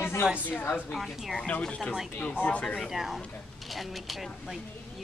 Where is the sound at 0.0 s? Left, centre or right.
Left.